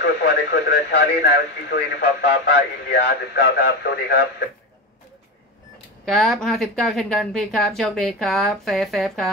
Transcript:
Echo 1 Echo Charlie 9 Whiskey 2 Uniform Papa India 59ครับโชคดีครับ ครับ59เช่นกันพี่ครับโชคดีครับ stay safe ครับ